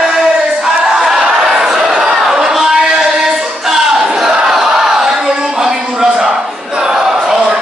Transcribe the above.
रिसालत, उलमाए अहले सुन्नत, दारुल उलूम हबीबुर रज़ा। और।